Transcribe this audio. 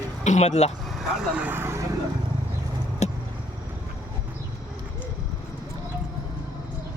मधला.